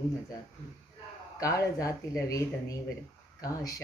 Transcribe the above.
जाती, काळ जातील वेदनेवर का.